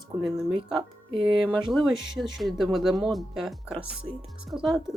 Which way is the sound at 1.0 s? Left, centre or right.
Right.